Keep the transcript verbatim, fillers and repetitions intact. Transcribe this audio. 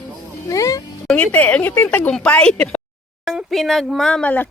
Eh? Ang ngiti, ang ngiti ng tagumpay. Ang pinagmamalaki.